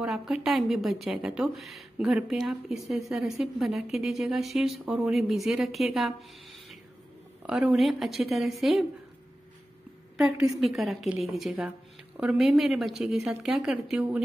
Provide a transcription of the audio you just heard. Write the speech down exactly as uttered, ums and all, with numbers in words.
और आपका टाइम भी बच जाएगा। तो घर पे आप इस तरह से बना के दीजिएगा शीट्स और उन्हें बिजी रखिएगा और उन्हें अच्छी तरह से प्रैक्टिस भी करा के लीजिएगा। और मैं मेरे बच्चे के साथ क्या करती हूँ, उन्हें।